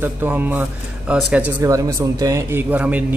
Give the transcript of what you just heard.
तक तो हम स्केचर्स के बारे में सुनते हैं, एक बार हमें।